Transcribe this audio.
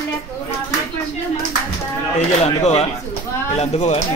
తేజ్ ఇలా అందుకోవా, ఇలా అందుకోవా.